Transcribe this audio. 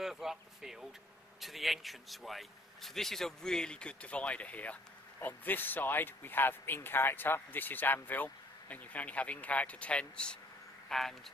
Further up the field to the entranceway. So this is a really good divider here. On this side we have in character, this is Anvil, and you can only have in character tents, and